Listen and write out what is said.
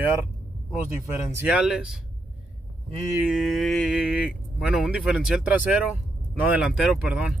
Los diferenciales y bueno, un diferencial trasero, no delantero, perdón.